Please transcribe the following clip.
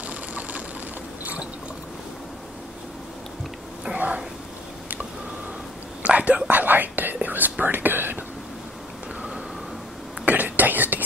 I, do, I liked it. It was pretty good. Good and tasty.